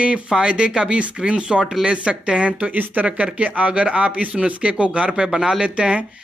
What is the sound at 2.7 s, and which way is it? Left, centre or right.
Speech, right.